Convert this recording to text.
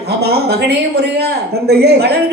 ஆமா. மகனே முருகா, தந்தையே. வளர்.